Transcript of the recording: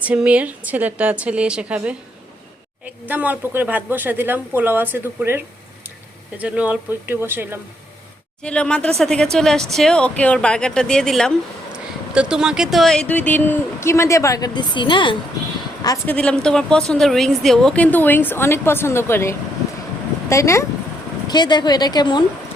মেয়ের, ছেলেটা ছেলে এসে খাবে। একদম অল্প করে ভাত বসা দিলাম, পোলাও আছে দুপুরের, এজন্য অল্প একটু বসাইলাম। ছেলে মাদ্রাসা থেকে চলে আসছে, ওকে ওর বার্গারটা দিয়ে দিলাম। তো তোমাকে তো এই 2 দিন কিমা দিয়ে বার্গার দিচ্ছি না, আজকে দিলাম তোমার পছন্দের উইংস দিয়ে। ও কিন্তু উইংস অনেক পছন্দ করে, তাই না? খেয়ে দেখো এটা কেমন।